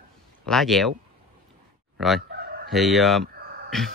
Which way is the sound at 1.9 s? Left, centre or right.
Centre.